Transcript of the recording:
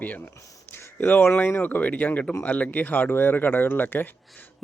ആണ്. ഇത് ഓൺലൈനും ഒക്കെ മേടിക്കാൻ കിട്ടും, അല്ലെങ്കിൽ ഹാർഡ്വെയർ കടകളിലൊക്കെ.